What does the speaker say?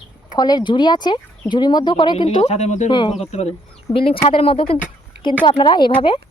ফলের ঝুড়ি আছে, ঝুড়ির মধ্যেও করে কিন্তু ছাদের মধ্যে রোপণ করতে পারে। বিল্ডিং ছাদের মধ্যেও কিন্তু আপনারা এভাবে।